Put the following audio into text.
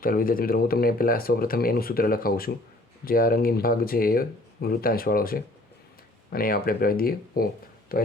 ચાલો વિદ્યાર્થી મિત્રો, હું તમને પહેલાં સૌપ્રથમ એનું સૂત્ર લખાવું છું. જે આ રંગીન ભાગ છે એ વૃત્તાંશવાળો છે અને આપણે કહી દઈએ ઓ. તો.